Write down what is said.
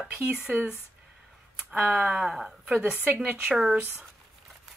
Pieces for the signatures.